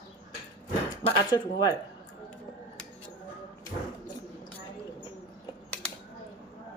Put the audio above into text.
มาอัดใส่ถุงไว้